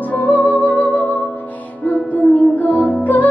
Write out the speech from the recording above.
너뿐인 것.